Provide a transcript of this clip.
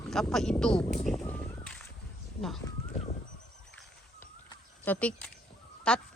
กับผักอีตู่ เนาะ สาวติ๊กตัด